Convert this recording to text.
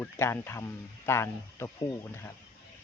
การทำตาลตัวผู้นะครับ